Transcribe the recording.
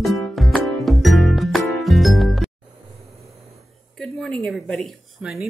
Good morning, everybody. My name